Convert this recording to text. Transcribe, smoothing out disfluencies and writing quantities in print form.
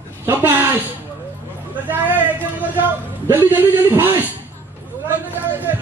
शाबाश, जल्दी जल्दी जल्दी, फास्ट.